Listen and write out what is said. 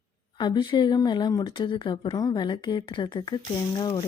அபிஷேகம் எல்லாம் முடித்ததுக்கப்புறம் விளக்கேற்றுறதுக்கு தேங்காய்.